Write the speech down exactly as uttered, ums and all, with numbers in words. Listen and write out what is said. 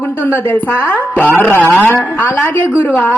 ఉంటుందో తెలుసా? పాడరా. అలాగే గురువా.